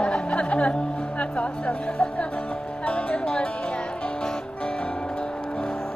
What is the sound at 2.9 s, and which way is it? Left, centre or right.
Music, left.